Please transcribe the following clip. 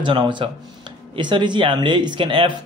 जनाउँछ। यसरी चाहिँ हामीले स्क्यानएफ।